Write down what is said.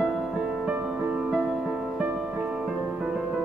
(no speech)